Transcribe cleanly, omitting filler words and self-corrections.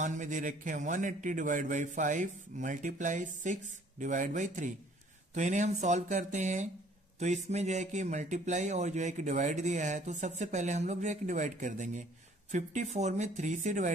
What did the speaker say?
में दे रखे हैं 180 divide by 5 multiply 6 divide by 3। तो इन्हें हम सॉल्व करते हैं। तो इसमें जो है कि मल्टीप्लाई और जो है कि डिवाइड दिया है, तो सबसे पहले हम लोग जो है कि डिवाइड कर देंगे। 54 में 3 से डिवाइड।